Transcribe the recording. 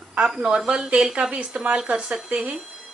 आप नॉर्मल तेल का भी इस्तेमाल कर सकते हैं।